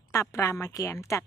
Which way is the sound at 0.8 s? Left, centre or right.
Left.